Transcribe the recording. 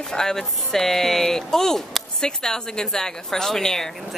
I would say, ooh, 6,000 Gonzaga freshman year.